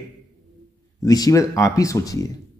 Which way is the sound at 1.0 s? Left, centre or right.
Centre.